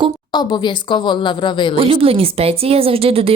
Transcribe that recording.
Обов'язково лавровий лист. Улюблені спеції я завжди додаю.